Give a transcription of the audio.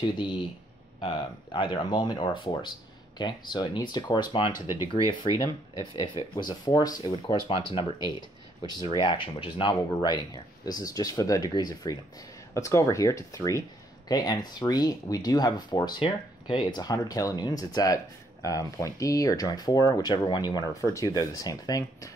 To the either a moment or a force. Okay, so it needs to correspond to the degree of freedom. If it was a force, it would correspond to number 8, which is a reaction, which is not what we're writing here. This is just for the degrees of freedom. Let's go over here to 3. Okay, and 3, we do have a force here. Okay, it's 100 kilonewtons. It's at point D or joint 4, whichever one you want to refer to. They're the same thing.